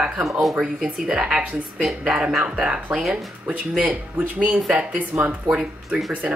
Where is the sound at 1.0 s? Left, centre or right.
Centre.